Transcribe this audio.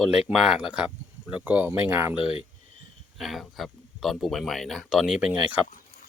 ต้นเล็กมากนะครับ แล้วก็ไม่งามเลย นะครับ ตอนปลูกใหม่ๆนะ ตอนนี้เป็นไงครับ